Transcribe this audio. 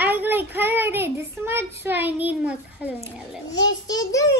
I like colored it this much, so I need more coloring a little.